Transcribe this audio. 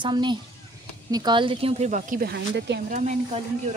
सामने निकाल देती हूँ, फिर बाकी behind the camera मैं निकालूंगी। और।